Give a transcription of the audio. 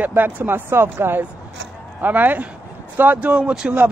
Get back to myself, guys. All right? Start doing what you love.